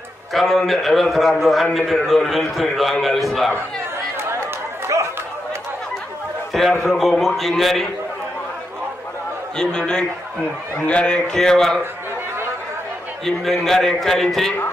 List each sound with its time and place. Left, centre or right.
0.3 s a man's voice: centre
6.8 s a man's voice: centre
9.6 s speech: centre
13.2 s a man's voice: centre